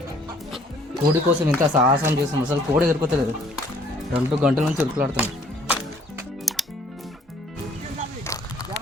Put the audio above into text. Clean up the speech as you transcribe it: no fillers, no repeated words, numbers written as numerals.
కోడి కోసం ఇంత సాహసం చేస్తాం, అసలు కోడి దొరుకుతలేదు. 2 గంటల నుంచి ఉరుకులాడుతున్నాం.